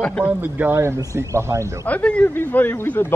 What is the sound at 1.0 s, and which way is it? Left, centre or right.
Speech, right.